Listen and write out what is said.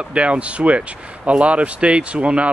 Down switch. A lot of states will not